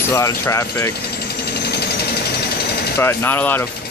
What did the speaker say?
A lot of traffic, but not a lot of